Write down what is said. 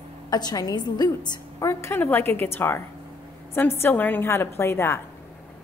A Chinese lute, or kind of like a guitar. So I'm still learning how to play that.